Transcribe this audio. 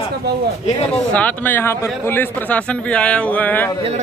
साथ में यहाँ पर पुलिस प्रशासन भी आया हुआ है।